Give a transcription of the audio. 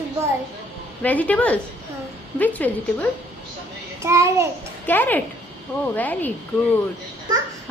Vegetables? Which vegetable? Carrot. Carrot. Oh, very good.